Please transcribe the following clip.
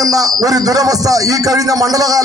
ഒരു ദുരവസ്ഥ ഈ കഴിഞ്ഞ മണ്ഡലകാല.